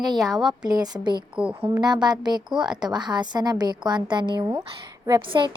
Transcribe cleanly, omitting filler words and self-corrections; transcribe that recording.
ಯಾವ ಪ್ಲೇಸ್ ಬೇಕು, ಹುಮ್ನಾಬಾದ್ ಬೇಕು ಅಥವಾ ಹಾಸನ ಬೇಕು ಅಂತ ನೀವು ವೆಬ್ಸೈಟ್.